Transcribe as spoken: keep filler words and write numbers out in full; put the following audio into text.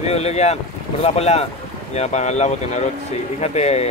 Δύο λόγια, πρώτα απ' όλα, για να επαναλάβω την ερώτηση, είχατε